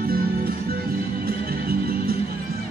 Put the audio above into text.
(no speech)